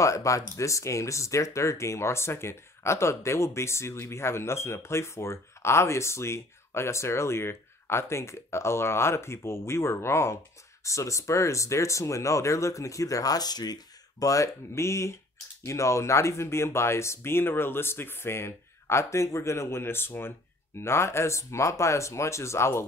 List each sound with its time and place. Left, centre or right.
0.0 s speech: left
14.2 s speech: left